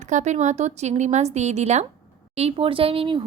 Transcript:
কাপের মতো চিংড়ি মাছ দিয়ে দিলাম। এই পর্যায়ে আমি